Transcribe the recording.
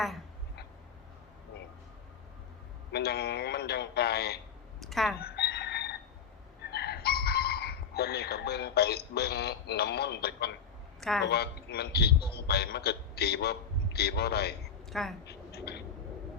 มันยังง่าย ค่ะ ตอนนี้ก็เบิ่งไป เบิ่งน้ำมนต์ไปก่อน ค่ะ เพราะว่ามันสิส่งไปมันก็ตีบ่ได้ ค่ะ